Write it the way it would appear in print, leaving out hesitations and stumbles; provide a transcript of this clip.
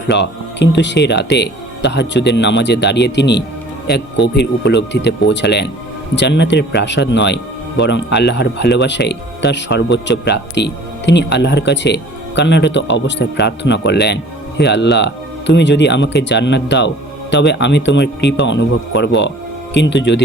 কিন্তু সেই রাতে তাহাজ্জুদের নামাজে দাঁড়িয়ে তিনি এক গভীর উপলব্ধিতে পৌঁছালেন। জান্নাতের প্রাসাদ নয়, বরং আল্লাহর ভালোবাসাই তার সর্বোচ্চ প্রাপ্তি। তিনি আল্লাহর কাছে কান্নারত অবস্থায় প্রার্থনা করলেন, হে আল্লাহ, তুমি যদি আমাকে জান্নাত দাও তবে আমি তোমার কৃপা অনুভব করব, কিন্তু যদি